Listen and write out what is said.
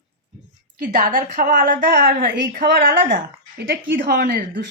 কি দাদার খাওয়া আলাদা আর এই খাবার আলাদা? এটা কি ধরনের?